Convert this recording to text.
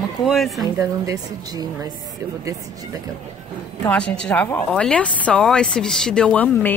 Uma coisa? Ainda não decidi, mas eu vou decidir daqui a pouco. Então a gente já volta. Olha só, esse vestido eu amei.